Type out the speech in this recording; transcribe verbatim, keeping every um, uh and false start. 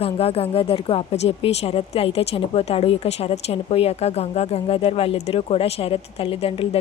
గంగా గంగాధర్కు అప్పజెప్పి శరత్ అయితే చనిపోతాడు. ఇక శరత్ చనిపోయాక గంగా గంగాధర్ వాళ్ళిద్దరూ కూడా శరత్ తల్లిదండ్రుల.